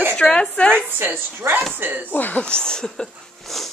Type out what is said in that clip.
Dresses? Princess dresses. Whoops.